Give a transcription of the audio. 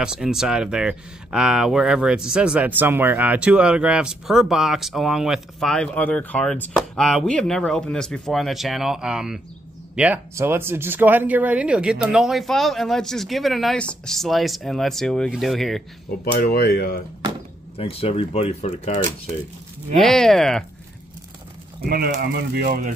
Inside of there, wherever it says that somewhere. 2 autographs per box, along with 5 other cards. We have never opened this before on the channel. Yeah, so let's just go ahead and get right into it. Get the knife out, and let's just give it a nice slice, and let's see what we can do here. Well, by the way, thanks everybody for the cards. Hey. Yeah. I'm gonna be over there.